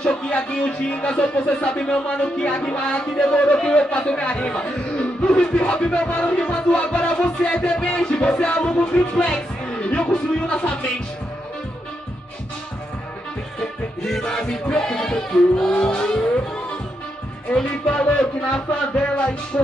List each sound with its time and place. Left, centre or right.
0.0 s music: left
9.8 s speech: left
10.1 s music: left
13.6 s music: centre
17.5 s music: centre